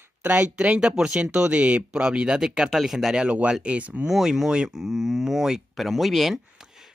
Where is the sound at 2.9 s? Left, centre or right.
Centre.